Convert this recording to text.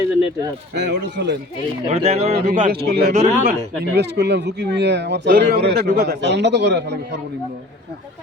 হ্যাঁ, ওটা চলেন। ওটা দেন, ওটা ঢুকান। ইনভেস্ট করলাম, ঝুঁকি নিয়ে আমার চালানটা তো করে আসলে সর্বনিম্ন।